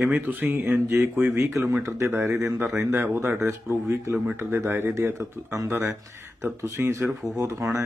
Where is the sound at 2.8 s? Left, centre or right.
Right.